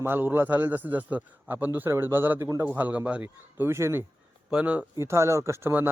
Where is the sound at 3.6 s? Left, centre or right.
Right.